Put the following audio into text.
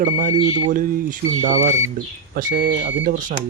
കിടന്നാൽ ഇതുപോലൊരു ഇഷ്യൂ ഉണ്ടാവാറുണ്ട്. പക്ഷേ അതിന്റെ പ്രശ്നമല്ല.